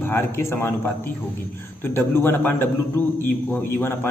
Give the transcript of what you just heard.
भार के समानुपाती होगी। तो W1 upon W2, E1 upon।